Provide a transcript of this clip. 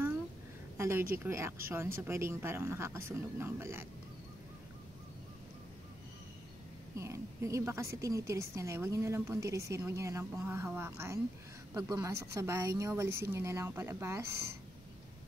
Allergic reaction. So, pwedeng parang nakakasunog ng balat. Ayan. Yung iba kasi tinitiris nila. Huwag nyo na lang pong tirisin. Huwag nyo na lang pong hahawakan. Pag pumasok sa bahay nyo, walisin nyo na lang palabas.